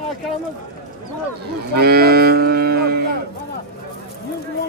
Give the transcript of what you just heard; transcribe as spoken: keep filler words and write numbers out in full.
Akamiz bu.